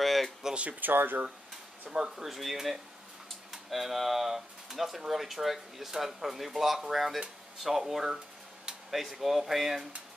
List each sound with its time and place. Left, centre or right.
0.0 s a sound: centre
0.6 s speech: right
1.9 s speech: centre